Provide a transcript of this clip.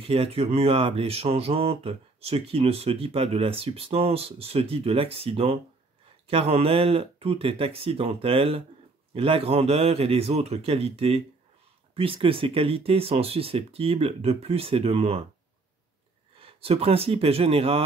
Créature muable et changeante, ce qui ne se dit pas de la substance se dit de l'accident, car en elle tout est accidentel, la grandeur et les autres qualités, puisque ces qualités sont susceptibles de plus et de moins. Ce principe est général.